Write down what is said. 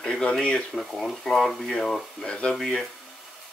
आटे का नहीं है, इसमें कॉर्नफ्लावर भी है और मैदा भी है।